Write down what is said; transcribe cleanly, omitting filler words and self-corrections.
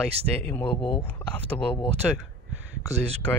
Replaced it in after World War II, because it was